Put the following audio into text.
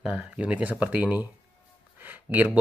Nah, unitnya seperti ini. Gearbox.